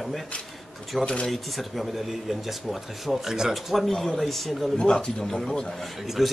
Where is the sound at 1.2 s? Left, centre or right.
Centre.